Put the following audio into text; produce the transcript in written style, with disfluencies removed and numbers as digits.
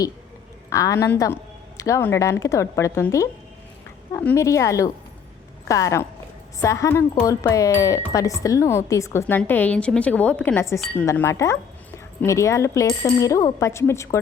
ఆనందంగా ఉండడానికి తోడ్పడుతుంది. మిరియాలు కారం సహనం కోల్పోయే పరిస్థితులను తీసుకొస్తుంది. అంటే ఇంచుమించుగా ఓపిక నశిస్తుంది అనమాట. మిరియాల ప్లేస్లో మీరు పచ్చిమిర్చి కూడా.